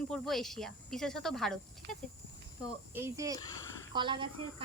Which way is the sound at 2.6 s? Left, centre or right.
Centre.